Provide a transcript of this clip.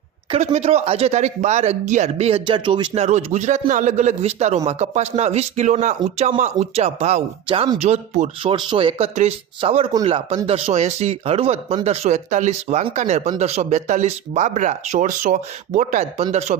ખેડૂત મિત્રો, આજે તારીખ 12/11/2024ના રોજ ગુજરાતના અલગ અલગ વિસ્તારોમાં કપાસના 20 કિલોના ઊંચામાં ઊંચા ભાવ: જામ જોધપુર 1631, સાવરકુંડલા 1580, હળવદ 1541, વાંકાનેર 1542, બાબરા 1600, બોટાદ 1500.